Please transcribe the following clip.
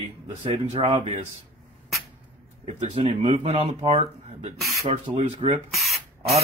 The savings are obvious. If there's any movement on the part, if it starts to lose grip,